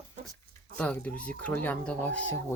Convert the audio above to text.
Так, друзі, кролям давав сьогодні.